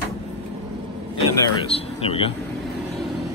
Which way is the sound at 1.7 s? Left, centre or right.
Centre.